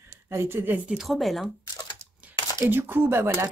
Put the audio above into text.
Elles étaient trop belles, hein. Et du coup, bah voilà.